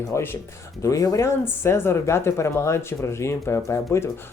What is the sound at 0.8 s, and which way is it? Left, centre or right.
Speech, left.